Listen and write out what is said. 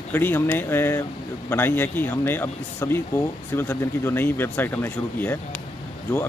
कड़ी हमने बनाई है कि हमने अब इस सभी को सिविल सर्जन की जो नई वेबसाइट हमने शुरू की है, जो।